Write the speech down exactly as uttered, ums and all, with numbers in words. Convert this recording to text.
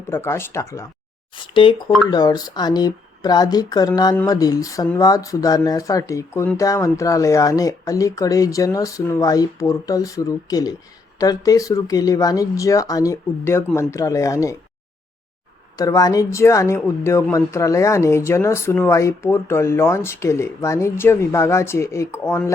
प्रकाश टाकला. स्टेकहोल्डर्स आणि प्राधिकरणांमधील संवाद सुधारण्यासाठी कोणत्या मंत्रालयाने अलीकडे जनसुनवाई पोर्टल सुरू केले? तर ते सुरू केले वाणिज्य आणि उद्योग मंत्रालयाने. तर वाणिज्य आणि उद्योग मंत्रालयाने जनसुनवाई पोर्टल लॉन्च केले. वाणिज्य विभागाचे एक ऑनलाईन.